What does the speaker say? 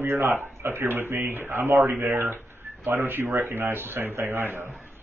You're not up here with me? I'm already there. Why don't you recognize the same thing I know?